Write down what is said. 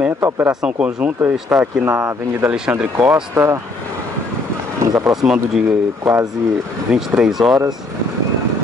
A operação conjunta está aqui na Avenida Alexandre Costa, nos aproximando de quase 23 horas.